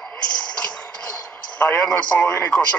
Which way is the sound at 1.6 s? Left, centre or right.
Centre.